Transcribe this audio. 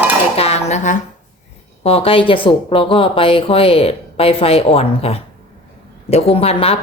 ไฟกลางนะคะ พอใกล้จะสุกเราก็ไปค่อยไปไฟอ่อนค่ะ เดี๋ยวคุมพันมา